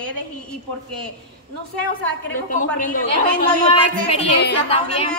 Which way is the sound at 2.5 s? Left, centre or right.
Left.